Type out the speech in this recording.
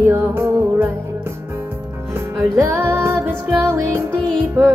Alright. Our love is growing deeper.